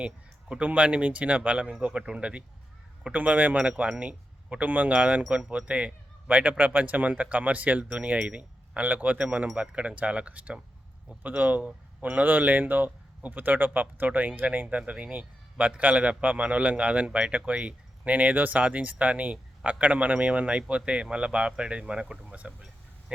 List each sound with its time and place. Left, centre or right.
0.0 s a man's voice: right
8.8 s a man's voice: right